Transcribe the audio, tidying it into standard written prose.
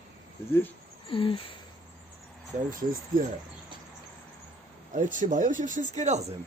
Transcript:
Widzisz? Są wszystkie. Ale trzymają się wszystkie razem.